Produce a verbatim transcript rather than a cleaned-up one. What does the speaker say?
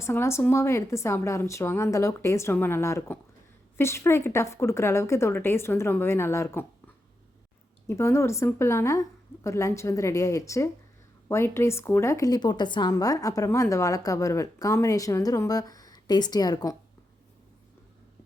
பசங்களாம் சும்மாவே எடுத்து சாப்பிட ஆரம்பிச்சிருவாங்க. அந்தளவுக்கு டேஸ்ட் ரொம்ப நல்லாயிருக்கும். ஃபிஷ் ஃப்ரைக்கு டஃப் கொடுக்குற அளவுக்கு இதோட டேஸ்ட் வந்து ரொம்பவே நல்லாயிருக்கும். இப்போ வந்து ஒரு சிம்பிளான ஒரு லஞ்ச் வந்து ரெடி ஆயிடுச்சு. ஒயிட் ரைஸ் கூட கிள்ளி போட்ட சாம்பார், அப்புறமா அந்த வாழைக்காய் வறுவல் காம்பினேஷன் வந்து ரொம்ப டேஸ்டியாக இருக்கும்.